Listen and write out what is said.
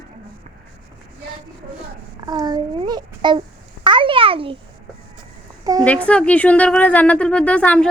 আলি আলি। দেখছো কি সুন্দর করে জান্নাতুল ফেরদৌস আম।